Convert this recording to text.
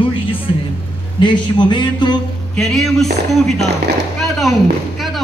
Nos disser. Neste momento, queremos convidar cada um, cada